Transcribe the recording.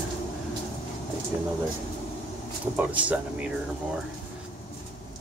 Maybe another about a centimeter or more.